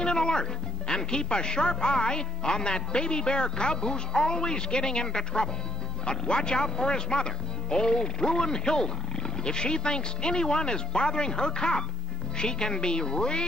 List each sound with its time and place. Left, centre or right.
0.0 s speech: left